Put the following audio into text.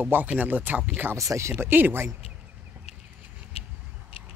Walking a little talking conversation. But anyway.